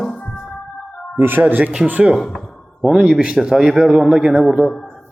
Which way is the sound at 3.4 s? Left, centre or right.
Centre.